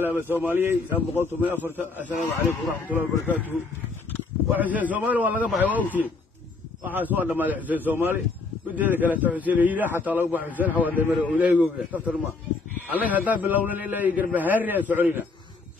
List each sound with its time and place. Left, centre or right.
0.0 s a man's voice: right
4.6 s a man's voice: right